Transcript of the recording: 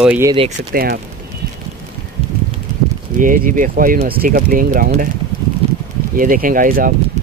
तो ये देख सकते हैं आप, ये जी बेखवा यूनिवर्सिटी का प्लेइंग ग्राउंड है। ये देखें गाइस आप।